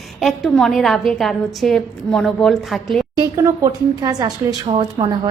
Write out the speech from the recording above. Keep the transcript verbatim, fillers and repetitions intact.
একটু মনের আবেগ আর হচ্ছে মনোবল থাকলে যে কোনো কঠিন কাজ আসলে সহজ মনে হয়।